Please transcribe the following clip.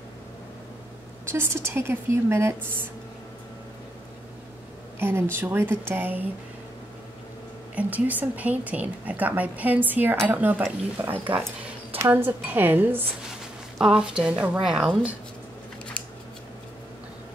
Just to take a few minutes and enjoy the day and do some painting. I've got my pens here. I don't know about you, but I've got tons of pens often around.